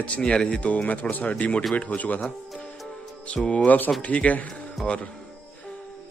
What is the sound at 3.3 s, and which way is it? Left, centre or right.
Speech, left.